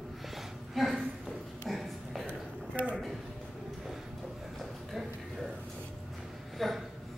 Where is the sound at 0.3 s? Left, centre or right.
Centre.